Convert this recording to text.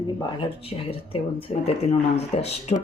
ಭಾಳ ರುಚಿಯಾಗಿರುತ್ತೆ. ಒಂದು ಮತ್ತೆ ತಿನ್ನೋಣ ಅನಿಸುತ್ತೆ ಅಷ್ಟು.